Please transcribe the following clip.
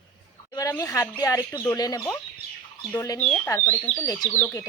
এবার আমি হাত দিয়ে আর একটু ডলে নেব। ডলে নিয়ে তারপরে কিন্তু লেচিগুলো কেটে।